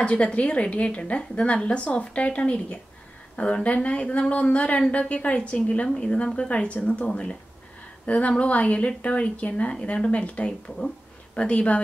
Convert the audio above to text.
Kaju കത്രി ready ആയിട്ടുണ്ട്. ഇത് നല്ല സോഫ്റ്റായിട്ടാണ് ഇരിക്കുക. അതുകൊണ്ട് തന്നെ ഇത് നമ്മൾ ഒന്നോ രണ്ടോ ഒക്കെ കഴിച്ചെങ്കിലും ഇത് നമുക്ക് കഴിച്ചെന്ന് തോന്നില്ല. ഇത് നമ്മൾ വായിലിട്ട വഴിക്ക് തന്നെ ഇതങ്ങോട്ട് മെൽറ്റായി പോകും. അപ്പോൾ ദീപാവലി.